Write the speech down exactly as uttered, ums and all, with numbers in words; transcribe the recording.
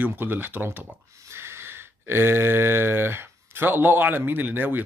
كل الاحترام طبعا. آه، فالله اعلم مين اللي ناوي.